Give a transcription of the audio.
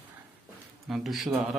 Мына душу да.